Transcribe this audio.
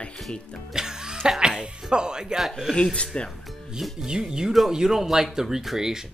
I hate them. Oh my god. Hate them. You don't like the recreation.